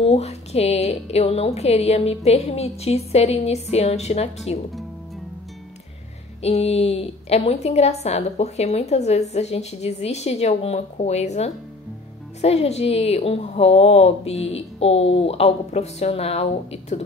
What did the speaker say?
Porque eu não queria me permitir ser iniciante naquilo. E é muito engraçado, porque muitas vezes a gente desiste de alguma coisa, seja de um hobby ou algo profissional e tudo.